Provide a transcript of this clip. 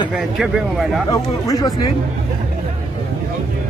Ében, tjenbé manmay-la. Wi, Jocelyne.